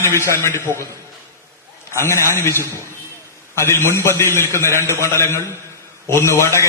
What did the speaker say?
വീശാൻ വേണ്ടി പോകുന്നു. അങ്ങനെ ആഞ്ഞു വീശുമ്പോൾ അതിൽ മുൻപന്തിയിൽ നിൽക്കുന്ന രണ്ട് മണ്ഡലങ്ങൾ, ഒന്ന് വടകര.